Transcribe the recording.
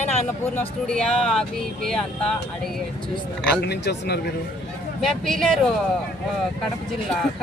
Annapurna studio అవి ఇవి అంతా అడిగి చూసినాం. ఎక్కడి నుంచి వస్తున్నారు మీరు? మేము పీలేరు, కడప జిల్లా.